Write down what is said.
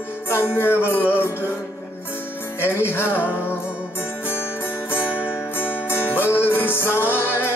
I never loved her anyhow. But inside.